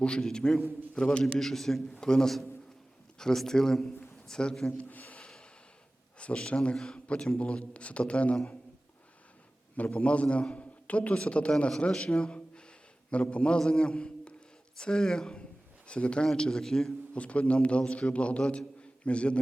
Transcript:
Бувши дітьми, в переважній більшості, коли нас хрестили в церкві, священник, потім було свята тайна миропомазання, тобто свята тайна хрещення, миропомазання, це є святі тайни, через які Господь нам дав свою благодать, і ми з'єднані.